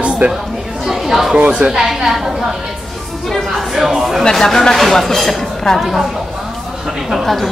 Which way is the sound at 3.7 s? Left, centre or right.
Centre.